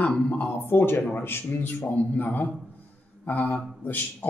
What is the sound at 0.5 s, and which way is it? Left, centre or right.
A man's voice, left.